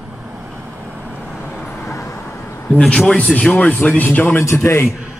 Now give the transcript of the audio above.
And the choice is yours, ladies and gentlemen, today.